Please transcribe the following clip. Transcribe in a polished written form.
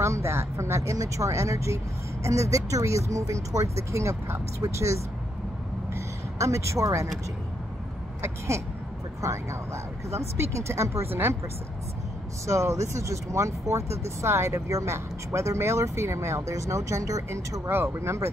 From that immature energy, and the victory is moving towards the King of Cups, which is a mature energy, a king, for crying out loud, because I'm speaking to emperors and empresses. So this is just 1/4 of the side of your match, whether male or female. There's no gender in tarot. Remember.